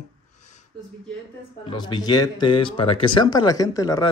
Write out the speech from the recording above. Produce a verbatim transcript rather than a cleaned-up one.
Los billetes para Los la gente que donó. billetes, para que sean para la gente de la radio.